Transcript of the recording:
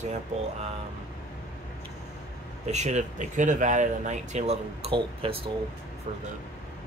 Example, they could have added a 1911 Colt pistol for the